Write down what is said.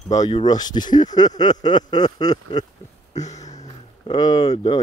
Bayou Rusty. Oh, no.